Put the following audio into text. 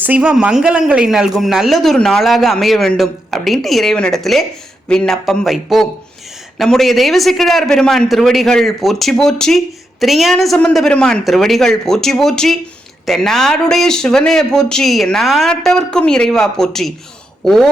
சிவ மங்களங்களை நல்கும் நல்லதொரு நாளாக அமைய வேண்டும் அப்படின்ட்டு இறைவனிடத்திலே விண்ணப்பம் வைப்போம். நம்முடைய தெய்வ சேக்கிழார் பெருமான் திருவடிகள் போற்றி போற்றி, திருஞான சம்பந்த பெருமான் திருவடிகள் போற்றி போற்றி, தென்னாடுடைய சிவனே போற்றி, எந்நாட்டவர்க்கும் இறைவா போற்றி.